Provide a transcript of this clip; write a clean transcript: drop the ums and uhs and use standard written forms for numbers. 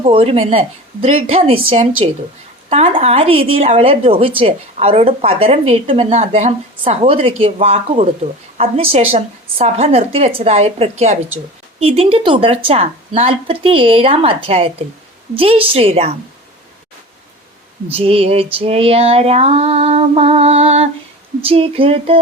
പോരുമെന്ന് ദൃഢനിശ്ചയം ചെയ്തു. താൻ ആ രീതിയിൽ അവളെ ദ്രോഹിച്ച് അവരോട് പകരം വീട്ടുമെന്ന് അദ്ദേഹം സഹോദരിക്ക് വാക്കുകൊടുത്തു. അതിനുശേഷം സഭ നിർത്തിവെച്ചതായി പ്രഖ്യാപിച്ചു. ഇതിന്റെ തുടർച്ച 47-ാം അധ്യായത്തിൽ. ജയ് ശ്രീരാം. ജയ ജയ രാമ ജഗദ.